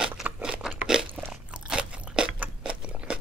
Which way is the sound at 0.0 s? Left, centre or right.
Centre.